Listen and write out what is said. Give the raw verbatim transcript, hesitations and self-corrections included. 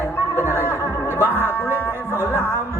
มึงเป็นอะไรเนี่ย ไอ้บ้ากูเล่นแทนสอนราม